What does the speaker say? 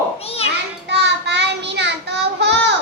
อันต่อไปมีหนอนตัวผู้